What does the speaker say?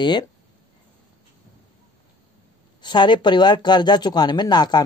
सारे परिवार कर्जा चुकाने में नाकाम।